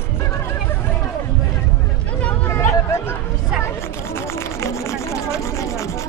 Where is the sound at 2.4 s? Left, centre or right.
Left.